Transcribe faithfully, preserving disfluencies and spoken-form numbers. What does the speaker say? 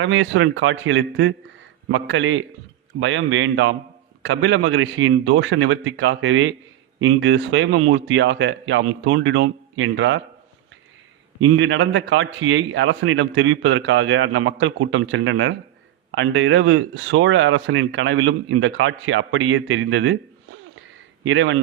பரமேஸ்வரன் காட்சியளித்து, மக்களே, பயம் வேண்டாம், கபில மகரிஷியின் தோஷ நிவர்த்திக்காகவே இங்கு சுயமூர்த்தியாக யாம் தோன்றினோம் என்றார். இங்கு நடந்த காட்சியை அரசனிடம் தெரிவிப்பதற்காக அந்த மக்கள் கூட்டம் சென்றனர். அன்று இரவு சோழ அரசனின் கனவிலும் இந்த காட்சி அப்படியே தெரிந்தது. இறைவன்.